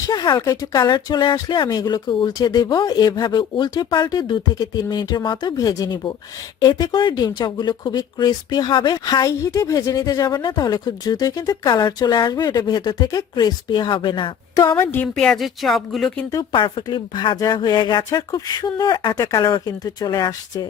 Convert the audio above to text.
হালকা একটু কালার চলে আসলে আমি এগুলোকে উল্টে দেব। এভাবে উল্টে পাল্টে 2 থেকে 3 মিনিটের মতো ভেজে নিব। এতে করে ডিম চপগুলো খুবই ক্রিস্পি হবে। হাই হিটে ভেজে নিতে যাবেন না, তাহলে খুব দ্রুতই কিন্তু কালার চলে আসবে, এটা ভেতর থেকে ক্রিস্পি হবে না। তো আমার ডিম পেঁয়াজের চপগুলো কিন্তু পারফেক্টলি ভাজা হয়ে গেছে আর খুব সুন্দর একটা কালার কিন্তু চলে আসছে।